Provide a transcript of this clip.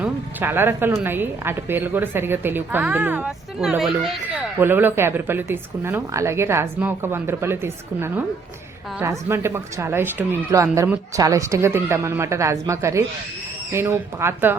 చాలా రకాలు ఉన్నాయి, వాటి పేర్లు కూడా సరిగా తెలియవు. కందులు, ఉలవలు ఒక 50 రూపాయలు తీసుకున్నాను. అలాగే రాజ్మా ఒక 100 రూపాయలు తీసుకున్నాను. రాజ్మా అంటే మాకు చాలా ఇష్టం, ఇంట్లో అందరము చాలా ఇష్టంగా తింటాం అనమాట రాజ్మా కర్రీ. నేను పాత